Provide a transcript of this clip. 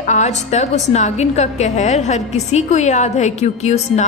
आज तक उस नागिन का कहर हर किसी को याद है, क्योंकि उस